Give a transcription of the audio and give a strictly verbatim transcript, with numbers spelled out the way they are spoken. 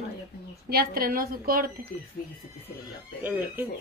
Ya estrenó su corte. Sí, fíjese que se le había perdido.